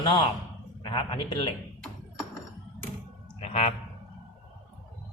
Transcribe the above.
นอกนะครับ อันนี้เป็นเหล็ก นะครับ